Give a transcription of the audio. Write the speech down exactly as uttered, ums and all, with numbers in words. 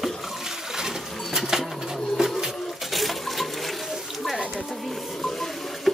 Meleg ez a víz.